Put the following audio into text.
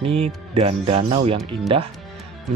Dan danau yang indah.